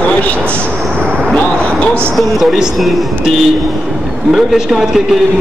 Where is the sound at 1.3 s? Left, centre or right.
Left.